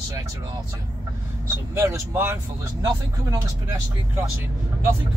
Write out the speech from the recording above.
Say to. So mirrors mindful, there's nothing coming on this pedestrian crossing, nothing.